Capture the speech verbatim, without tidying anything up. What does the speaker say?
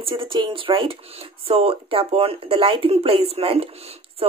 See the change, right? So tap on the lighting placement. So